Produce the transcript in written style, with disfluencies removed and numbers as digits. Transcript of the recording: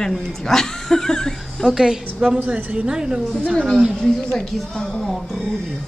Renuncio. Ok, vamos a desayunar y luego vamos a grabar. Mis rizos aquí están como rubios.